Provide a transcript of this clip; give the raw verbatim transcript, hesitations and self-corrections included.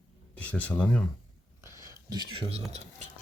Dişler sallanıyor mu? Diş düşer zaten.